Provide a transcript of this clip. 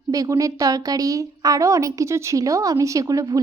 বেগুনের তরকারি, আরও অনেক কিছু ছিল, আমি সেগুলো ভুলে।